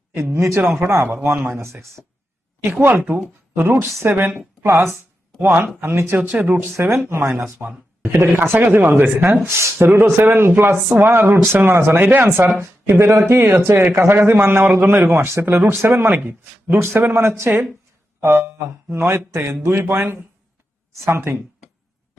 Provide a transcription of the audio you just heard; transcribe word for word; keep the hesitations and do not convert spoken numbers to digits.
এই নিচের অংশটা আবার one minus x equal to root seven plus one আর নিচে হচ্ছে root seven minus one. এটা কাছাকাছি মান চাইছে, হ্যাঁ, root seven plus one আর root seven minus one, এটাই আনসার। কিন্তু এটা কি হচ্ছে, কাছাকাছি মান নেওয়ার জন্য এরকম আসছে। তাহলে রুট সেভেন মানে কি? রুট সেভেন মানে হচ্ছে আহ, নয় থেকে দুই পয়েন্ট সামথিং।